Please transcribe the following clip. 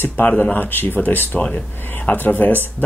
Participar da narrativa da história, através da